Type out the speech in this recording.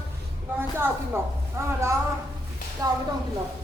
ไม่ต้องให้เจ้ากินหรอกอ้าวดาวเจ้าไม่ต้องกินหรอก